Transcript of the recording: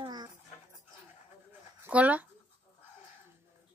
Kola.